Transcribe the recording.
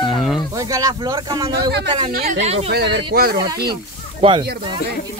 Oiga, la flor, cama, no le gusta la miel. Tengo fe de ver cuadros aquí. ¿Cuál? Pierdo la fe.